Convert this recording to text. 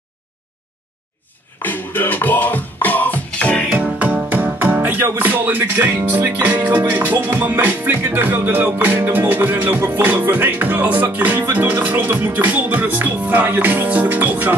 Do the walk of shame. En yo, it's all in the game. Slik je ego in, hobbel maar mee. Flikker de rode loper in de modder en loop er vol overheen. Al zak je liever door de grond of moet je volderen stof gaan. Je trots het toch gaan.